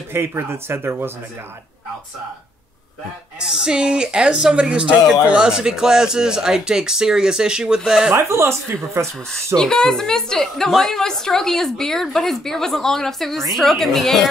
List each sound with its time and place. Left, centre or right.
0.1 s speech: right
3.3 s speech: centre
8.1 s speech: right
9.6 s a woman's voice: centre